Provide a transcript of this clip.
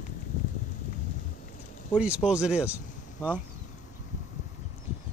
What do you suppose it is? Huh?